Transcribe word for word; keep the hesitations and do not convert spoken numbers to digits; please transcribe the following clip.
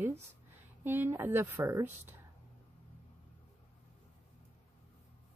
In the first.